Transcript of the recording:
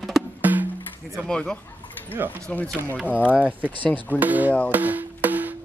Niet zo mooi, toch? Ja. Is nog niet zo mooi, toch? Ah, fixings قول لي.